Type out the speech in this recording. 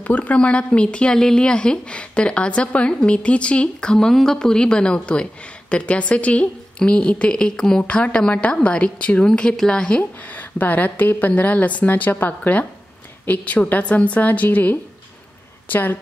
भरपूर प्रमाणात मेथी आलेली आहे. तर आज आपण मेथीची खमंग पुरी बनवतोय. तर त्यासाठी मी इथे एक मोठा टमाटा बारीक चिरून घेतला आहे, 12 ते 15 लसणाच्या पाकळ्या, एक छोटा चमचा जिरे, 4